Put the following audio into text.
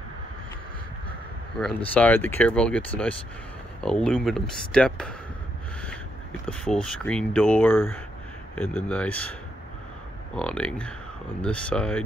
Around the side, the Caravelle gets a nice aluminum step. Get the full screen door and the nice awning on this side.